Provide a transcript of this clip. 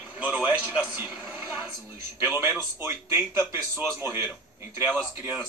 Noroeste da Síria. Pelo menos 80 pessoas morreram, entre elas crianças.